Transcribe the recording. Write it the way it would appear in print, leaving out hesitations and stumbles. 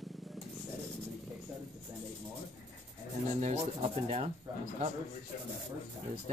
And then there's the up and down. There's up, there's